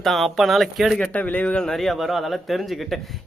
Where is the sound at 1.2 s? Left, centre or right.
Left.